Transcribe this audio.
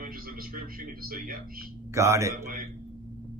Images and description. You just say yep. Got it. That way.